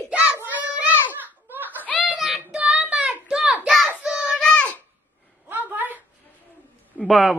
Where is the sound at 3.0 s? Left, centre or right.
Centre.